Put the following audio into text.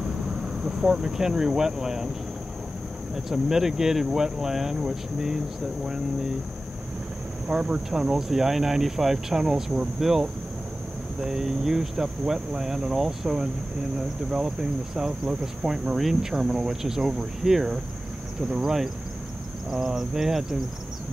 The Fort McHenry wetland. It's a mitigated wetland, which means that when the harbor tunnels, the I-95 tunnels were built, they used up wetland, and also in developing the South Locust Point Marine Terminal, which is over here to the right, they had to